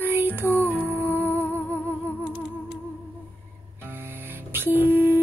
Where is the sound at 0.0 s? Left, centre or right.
Right.